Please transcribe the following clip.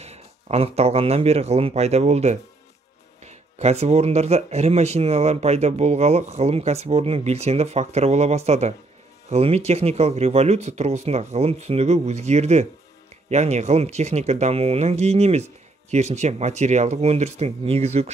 Анықталғаннан бері ғылым пайда болды. Кәсіпорындарда ірі машиналар пайда болғалы ғылым кәсіпорынның белсенді факторы бола бастады. Ғылыми техникалық революция тұрғысында ғылым түсінігі өзгерді. Яғни ғылым техника дамуынан кейін емес, керісінше материалдық өндірістің негізгі.